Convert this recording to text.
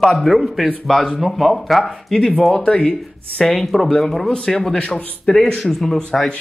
Padrão, peso base normal, tá? E de volta aí, sem problema para você. Eu vou deixar os trechos no meu site.